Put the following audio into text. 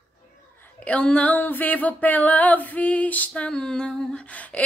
Eu não vivo pela vista, não.